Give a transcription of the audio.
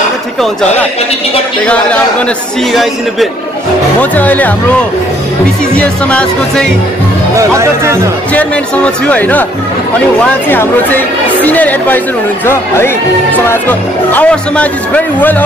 ठिक्क हुन्छ होला। त्यही कारणले I'm gonna see guys in a bit. म चाहिँ अहिले हाम्रो बिसिजिएस समाजको चाहिँ अध्यक्ष चेयरम्यानसँग छु होइन। अनि उहाँ चाहिँ हाम्रो चाहिँ सिनियर एडभाइजर हुनुहुन्छ है समाजको। Our Samaj is very well.